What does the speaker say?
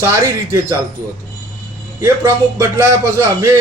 સારી રીતે ચાલતું હતું. એ પ્રમુખ બદલાયા પછી અમે.